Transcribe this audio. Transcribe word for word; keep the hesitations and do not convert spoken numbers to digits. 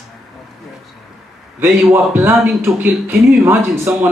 They were planning to kill. Can you imagine someone?